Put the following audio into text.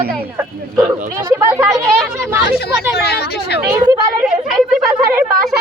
Principal স্যারকে, principal স্যারের বাসায়।